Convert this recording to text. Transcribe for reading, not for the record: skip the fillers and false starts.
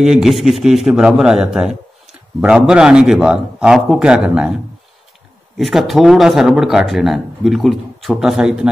ये घिस घिस के इसके बराबर आ जाता है। बराबर आने के बाद आपको क्या करना है, इसका थोड़ा सा रबड़ काट लेना है, बिल्कुल छोटा सा, इतना।